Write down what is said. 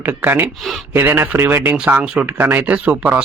కానీ ఏదైనా pre wedding song shoot కానీ అయితే సూపర్.